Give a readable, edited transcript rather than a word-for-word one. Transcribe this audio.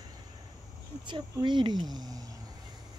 It's so pretty.